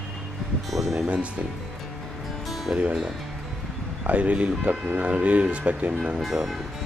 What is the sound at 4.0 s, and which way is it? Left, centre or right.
A man's voice, right.